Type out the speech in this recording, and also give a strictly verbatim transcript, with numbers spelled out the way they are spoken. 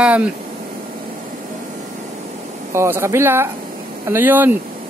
Oh, sa kabila, ano yun?